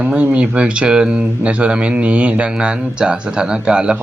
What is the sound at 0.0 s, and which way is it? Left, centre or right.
Speech, right.